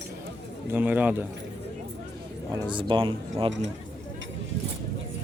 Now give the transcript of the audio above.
Damy radę. Ale dzban ładny.